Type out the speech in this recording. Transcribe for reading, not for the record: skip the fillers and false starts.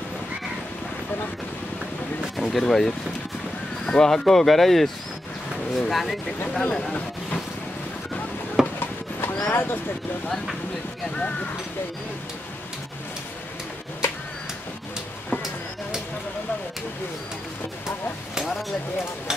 Ankir báiyor. Ó hakko, garai.